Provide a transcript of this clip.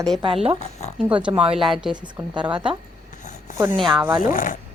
అదే ప్యాన్లో ఇంకొంచెం ఆయిల్ యాడ్ చేసేసుకున్న తర్వాత కొన్ని ఆవాలు,